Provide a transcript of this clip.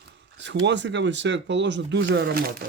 З хвостиками, все як положено, дуже ароматно.